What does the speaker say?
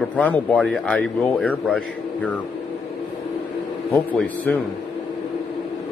Primal body I will airbrush here hopefully soon.